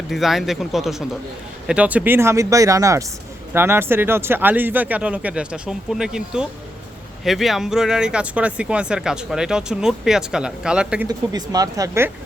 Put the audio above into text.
Design দেখুন কত সুন্দর। এটা হচ্ছে বিন হামিদ বাই রানার্সের এটা হচ্ছে আলিশবা ক্যাটালগের ড্রেসটা, সম্পূর্ণ কিন্তু হেভি এমব্রয়ডারি কাজ করা, সিকোয়েন্সের কাজ করা। এটা হচ্ছে নোট পেঁয়াজ কালার, কালারটা কিন্তু খুব স্মার্ট থাকবে।